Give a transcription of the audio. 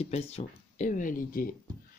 Participation est validée.